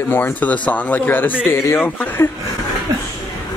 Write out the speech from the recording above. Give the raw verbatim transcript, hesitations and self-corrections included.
More into the song like you're at a stadium.